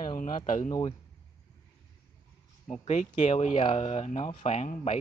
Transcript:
Luôn, nó tự nuôi. Một ký treo bây giờ nó khoảng 7.